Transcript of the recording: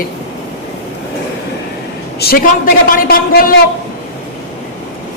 সেখান থেকে পানি পান করলো।